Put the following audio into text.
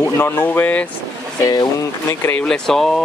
No nubes, un increíble sol.